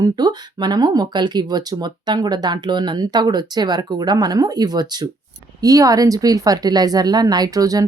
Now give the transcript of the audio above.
ఉంటూ మనము మొక్కలకి ఇవ్వచ్చు. మొత్తం కూడా దాంట్లో అంతా కూడా వచ్చే వరకు కూడా మనము ఇవ్వచ్చు. ఈ ఆరెంజ్ పీల్ ఫర్టిలైజర్ల నైట్రోజన్,